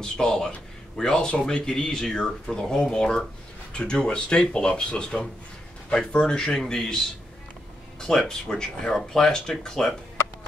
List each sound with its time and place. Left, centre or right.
0.0 s speech: centre
8.1 s speech: centre